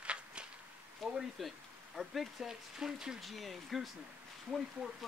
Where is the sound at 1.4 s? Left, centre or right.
Centre.